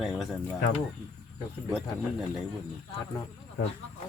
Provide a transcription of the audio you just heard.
ได้ว่าซั่นว่า ครับ เบิดมันอันใดบุญ ชัดเนาะ ครับ